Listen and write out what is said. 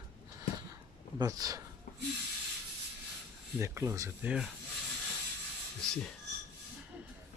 But they close it there. You see.